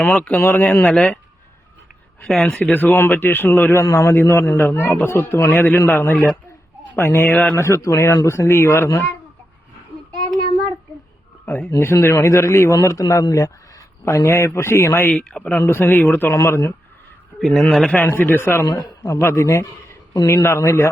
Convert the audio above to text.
മുടക്കെന്ന് പറഞ്ഞാൽ ഇന്നലെ fancy dress കോമ്പറ്റീഷനിലുള്ളവർ വന്നാൽ മതി എന്ന് പറഞ്ഞിട്ടുണ്ടായിരുന്നു. അപ്പോൾ സ്വത്തുമണി അതിലുണ്ടായിരുന്നില്ല. പനിയായ കാരണം സ്വത്തുമണി 2 ദിവസം ലീവായിരുന്നു. അതെ, ഇനി സുന്ദരിമണി ഇതുവരെ ലീവൊന്നും നിർത്തുണ്ടായിരുന്നില്ല. പനിയായപ്പോൾ ക്ഷീണമായി, അപ്പോൾ 2 ദിവസം ലീവ് എടുത്തോളം പറഞ്ഞു. പിന്നെ ഇന്നലെ ഫാൻസി ഡ്രസ്സായിരുന്നു, അപ്പോൾ അതിനെ ഉണ്ണി ഉണ്ടായിരുന്നില്ല.